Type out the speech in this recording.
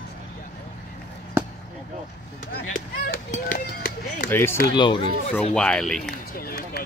Bases loaded for Wiley.